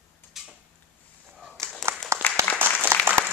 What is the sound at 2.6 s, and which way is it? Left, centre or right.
Applause, right.